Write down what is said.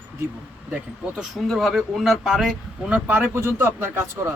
দিব। দেখেন কত সুন্দরভাবে ওনার পারে পর্যন্ত আপনার কাজ করা।